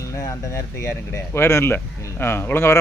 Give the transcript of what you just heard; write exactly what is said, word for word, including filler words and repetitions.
அந்த நேரத்துக்கு யாரும் கிடையாது. வேறு இல்லை. ஆ, ஒழுங்கா வர.